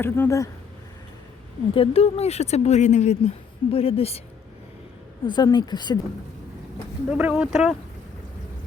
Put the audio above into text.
Ну, да. От я думаю, що це Борі не видно. Боря десь заникався. Добре утро.